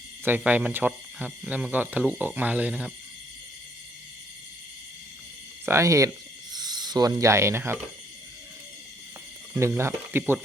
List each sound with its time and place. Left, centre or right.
0.3 s speech: centre
5.6 s speech: centre
6.5 s a sound: centre
9.6 s speech: centre